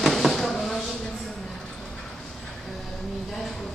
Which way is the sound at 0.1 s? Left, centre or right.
Centre.